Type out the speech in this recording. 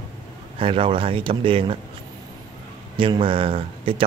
Hai râu là hai cái chấm đen đó. Nhưng mà cái chấm.